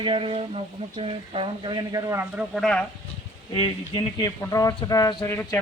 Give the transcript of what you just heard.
గారు, మా ఉప ముఖ్యమంత్రి పవన్ కళ్యాణ్ గారు వాళ్ళందరూ కూడా దీనికి పునరావాస చర్యలు.